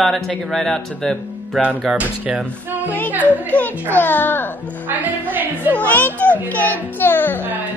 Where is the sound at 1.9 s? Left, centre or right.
Centre.